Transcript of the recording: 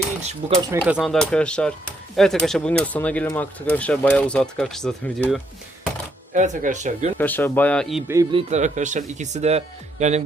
Bu kapışmayı kazandı arkadaşlar. Evet arkadaşlar, bunun sonuna gelelim artık arkadaşlar. Bayağı uzattık arkadaşlar zaten videoyu. Evet arkadaşlar, görün arkadaşlar, bayağı iyi Beyblade'ler arkadaşlar. İkisi de yani.